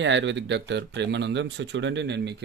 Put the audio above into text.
Ayurvedic doctor Premanandam. So చూడండి, నేను మీకు